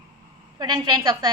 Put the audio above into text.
చూడండి ఫ్రెండ్స్ ఒకసారి.